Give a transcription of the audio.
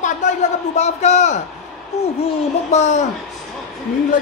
ปัดได้แล้วครับดูบาฟก้าโอ้โหบ็อกบา มีอะไร